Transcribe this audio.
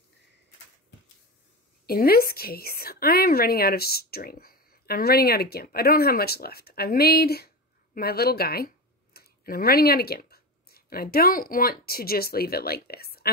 In this case, I am running out of string. I'm running out of gimp. I don't have much left. I've made my little guy, and I'm running out of gimp. And I don't want to just leave it like this. I